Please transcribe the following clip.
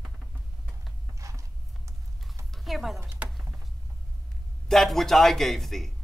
Here, my lord. That which I gave thee.